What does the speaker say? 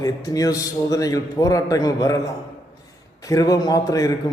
எத்தனையோ சோதனைகள், போராட்டங்கள் வரலாம். கிருபை மாத்திரம் இருக்கும்.